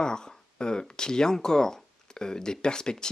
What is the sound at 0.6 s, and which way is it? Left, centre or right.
A man's voice, left.